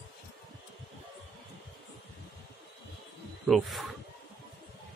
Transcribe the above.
Proof.